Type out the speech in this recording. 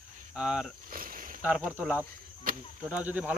আর তারপর তো লাভ। টোটাল যদি ভালো।